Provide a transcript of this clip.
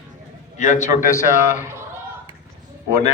या छोट्याशा.